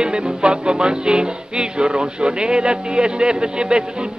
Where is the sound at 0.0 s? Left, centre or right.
Right.